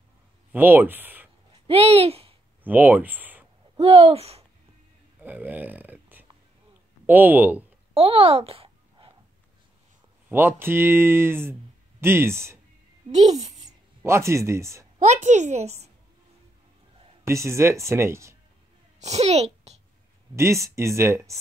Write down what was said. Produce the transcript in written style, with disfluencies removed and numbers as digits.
Wolf. Wolf. Wolf. Wolf. Evet. Oval. Oval. What is this? This. What is this? What is this? This is a snake. Snake. This is a